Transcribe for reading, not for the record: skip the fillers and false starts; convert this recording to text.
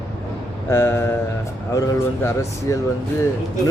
அவர்கள் வந்து அரசியல் வந்து.